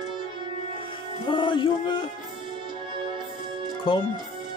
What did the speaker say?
Ah, Junge. Komm.